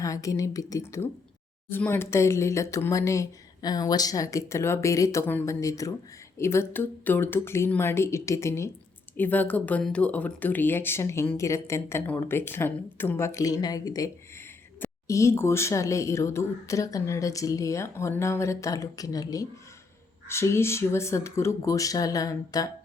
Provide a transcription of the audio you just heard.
ಹಾಗೇ ಬಿದ್ದಿತ್ತು. ಯೂಸ್ ಮಾಡ್ತಾ ಇರಲಿಲ್ಲ, ತುಂಬಾ ವರ್ಷ ಆಗಿತ್ತಲ್ವ, ಬೇರೆ ತೊಗೊಂಡು ಬಂದಿದ್ದರು. ಇವತ್ತು ತೊಳೆದು ಕ್ಲೀನ್ ಮಾಡಿ ಇಟ್ಟಿದ್ದೀನಿ. ಇವಾಗ ಬಂದು ಅವ್ರದ್ದು ರಿಯಾಕ್ಷನ್ ಹೆಂಗಿರುತ್ತೆ ಅಂತ ನೋಡ್ಬೇಕು ನಾನು. ತುಂಬ ಕ್ಲೀನಾಗಿದೆ. ಈ ಗೋಶಾಲೆ ಇರೋದು ಉತ್ತರ ಕನ್ನಡ ಜಿಲ್ಲೆಯ ಹೊನ್ನಾವರ ತಾಲೂಕಿನಲ್ಲಿ ಶ್ರೀ ಶಿವಸದ್ಗುರು ಗೋಶಾಲಾ ಅಂತ.